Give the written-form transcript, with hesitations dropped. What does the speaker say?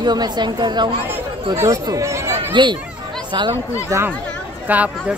Video में send कर रहा हूँ। तो दोस्तों ये सालंगपुर धाम का आप।